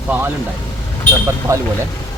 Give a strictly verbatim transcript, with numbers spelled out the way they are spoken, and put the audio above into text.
പാലുണ്ടായിരുന്നു, rubber പാൽ പോലെ.